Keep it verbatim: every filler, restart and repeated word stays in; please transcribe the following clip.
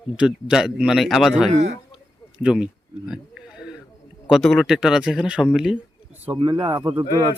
জ- যা- মানে আবাদ হয় জমি হয়। কতগুলো ট্রেক্টর আছে এখানে সব মিলিয়ে? সব মিলে আপাতত।